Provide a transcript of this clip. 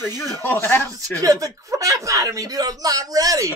You don't have to. Get the crap out of me, dude. I was not ready.